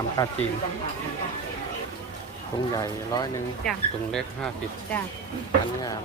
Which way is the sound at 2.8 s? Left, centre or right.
Centre.